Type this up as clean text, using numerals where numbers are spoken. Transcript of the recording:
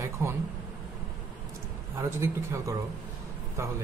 এখন আরো যদি একটু খেয়াল করো তাহলে।